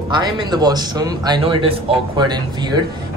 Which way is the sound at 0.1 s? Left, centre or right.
Centre.